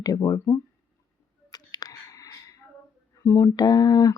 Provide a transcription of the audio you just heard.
উঠে পড়বো। মনটা।